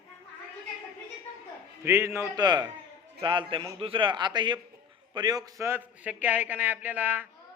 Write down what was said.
Fridge नव्हतं. चालतंय. मग दुसरं, आता हे प्रयोग सहज शक्य आहे का नाही आपल्याला?